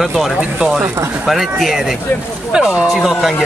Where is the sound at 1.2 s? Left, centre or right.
Centre.